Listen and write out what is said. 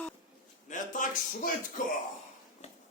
Не так швидко!